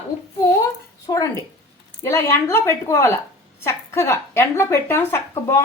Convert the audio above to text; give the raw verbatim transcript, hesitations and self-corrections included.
ఉప్పు చూడండి, ఇలా ఎండలో పెట్టుకోవాలి. చక్కగా ఎండలో పెట్టాము, చక్క బాగుంది.